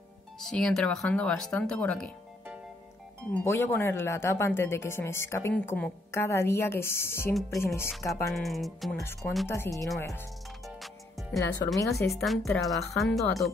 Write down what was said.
Siguen trabajando bastante por aquí. Voy a poner la tapa antes de que se me escapen, como cada día que siempre se me escapan unas cuantas y no veas. Las hormigas están trabajando a tope.